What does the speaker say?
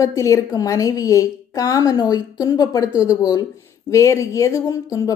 இருக்கும் மனைவியை காம நோய் துன்பப்படுத்துவது போல் வேறு எதுவும் துன்ப.